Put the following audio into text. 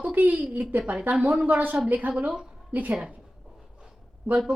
কি লিখতে পারে, তার মন গড়া সব লেখাগুলো লিখে রাখে। গল্প।